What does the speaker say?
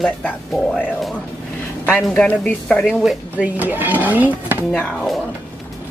Let that boil. I'm gonna be starting with the meat now.